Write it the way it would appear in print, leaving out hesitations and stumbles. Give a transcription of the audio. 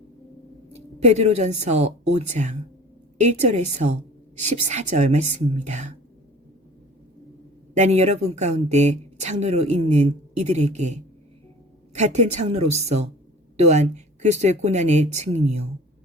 베드로전서 5장 1절에서 14절 말씀입니다. 나는 여러분 가운데 장로로 있는 이들에게 같은 장로로서 또한 그리스도의 고난의 증인이요.